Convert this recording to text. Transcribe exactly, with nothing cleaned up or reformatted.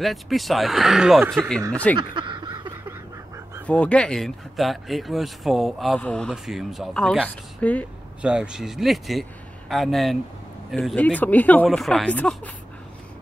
Let's be safe and light it in the sink. Forgetting that it was full of all the fumes of the gas. Oh, stop it. So she's lit it, and then there was a big It took me ball of flames. Off.